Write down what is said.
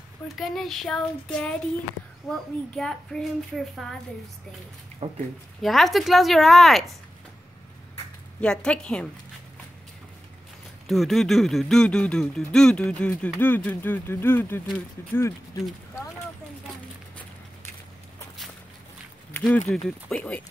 We're gonna show Daddy what we got for him for Father's Day. Okay. You have to close your eyes. Yeah, take him. Do do do do do do do do do do do do do do do do do do do do do. Don't open them. Do do do. Wait, wait.